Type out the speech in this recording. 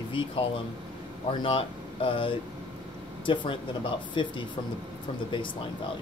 column are not different than about 50 from the baseline value.